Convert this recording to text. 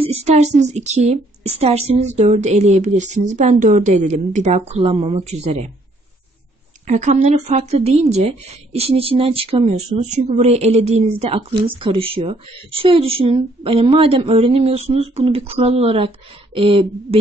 İsterseniz 2'yi, isterseniz 4'ü eleyebilirsiniz. Ben 4'ü eledim bir daha kullanmamak üzere. Rakamları farklı deyince işin içinden çıkamıyorsunuz. Çünkü burayı elediğinizde aklınız karışıyor. Şöyle düşünün, hani madem öğrenemiyorsunuz bunu bir kural olarak